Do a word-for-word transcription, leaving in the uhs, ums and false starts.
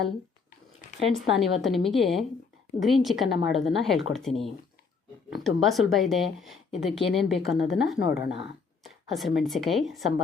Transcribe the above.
Friends, ನಾನಿವತ್ತು ನಿಮಗೆ green ಚಿಕನ್ನ ಮಾಡೋದನ್ನು ಹೇಳ್ಕೊಡ್ತೀನಿ. ತುಂಬ ಸುಲಭ ಇದೆ. ಇದಕ್ಕೆ ಏನೇನು ಬೇಕು ಅನ್ನೋದನ್ನು ನೋಡೋಣ. ಹಸಿರು ಮೆಣಸಿಕಾಯಿ, ಸಂಬಾರ.